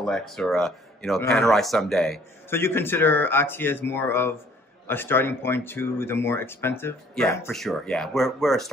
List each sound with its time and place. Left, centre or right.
0.0 s speech: centre